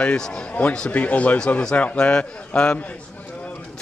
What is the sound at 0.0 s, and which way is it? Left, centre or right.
A man's voice, centre.